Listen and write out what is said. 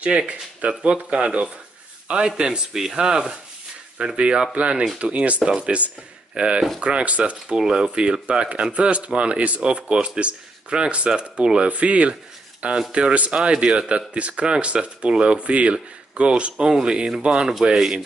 Check that what kind of items we have when we are planning to install this crankshaft pulley wheel back. And first one is of course this crankshaft pulley wheel, and there is idea that this crankshaft pulley wheel goes only in one way in.